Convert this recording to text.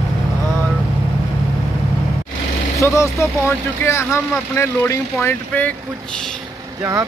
और सो दोस्तों पहुंच चुके हैं हम अपने लोडिंग पॉइंट पे, कुछ जहां।